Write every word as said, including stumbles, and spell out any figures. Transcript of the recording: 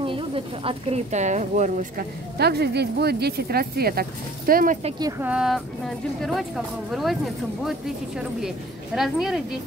Не любит открытое горлышко. Также здесь будет десять расцветок. Стоимость таких э, джемперочков в розницу будет тысяча рублей. Размеры здесь.